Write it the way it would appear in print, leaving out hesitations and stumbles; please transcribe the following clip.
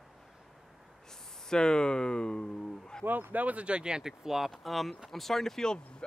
So, well, that was a gigantic flop. I'm starting to feel